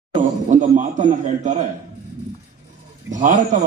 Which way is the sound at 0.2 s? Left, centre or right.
Right.